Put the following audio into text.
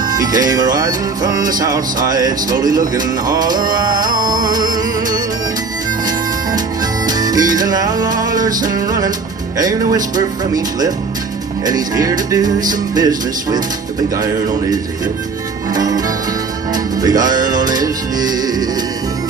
He came a-riding from the south side, slowly looking all around. He's an outlaw loose and running, came to whisper from each lip, and he's here to do some business with the big iron on his hip. The big iron on his hip.